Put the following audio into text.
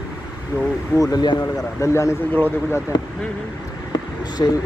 जो वो ललियाने वाला करा, ललियाने से गड़ौदे को जाते हैं, उससे।